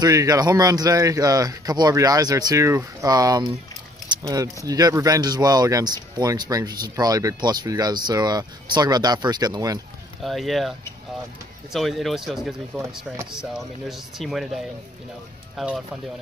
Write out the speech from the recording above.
Three, you got a home run today, a couple RBIs there too. You get revenge as well against Boiling Springs, which is probably a big plus for you guys. So let's talk about that first, getting the win. Yeah, it always feels good to be Boiling Springs. So I mean, there's just a team win today, and had a lot of fun doing it.